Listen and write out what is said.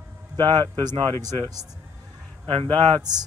That does not exist. And that's